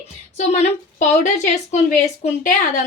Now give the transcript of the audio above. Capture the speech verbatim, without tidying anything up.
So మనం powder చేసుకొని వేసుకుంటే అది.